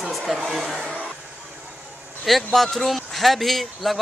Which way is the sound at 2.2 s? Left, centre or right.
Centre.